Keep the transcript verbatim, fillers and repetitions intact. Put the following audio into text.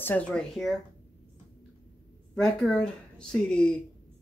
It says right here, record, C D.